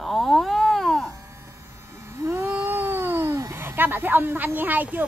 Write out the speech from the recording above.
Các bạn thấy âm thanh nghe hay chưa?